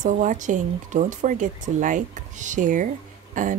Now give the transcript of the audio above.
For watching. Don't forget to like, share, and